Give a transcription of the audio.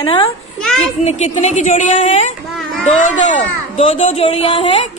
है ना? कितने कितने की जोड़ियां हैं? दो दो, दो दो जोड़ियां हैं।